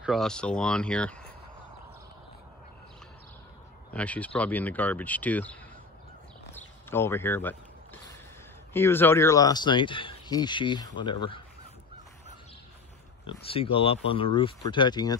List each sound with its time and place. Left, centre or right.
0.0 s speech: centre
3.9 s speech: centre
6.5 s a sound: centre
8.7 s speech: centre
13.5 s speech: centre